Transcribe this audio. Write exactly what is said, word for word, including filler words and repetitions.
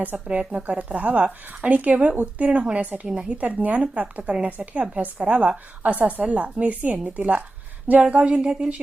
प्रयत्न करत राहावा आणि केवळ उत्तीर्ण होण्यासाठी नाही तर ज्ञान प्राप्त करण्यासाठी अभ्यास करावा, असा सल्ला मेसी यांनी दिला. जळगाव जिल्ह्यातील.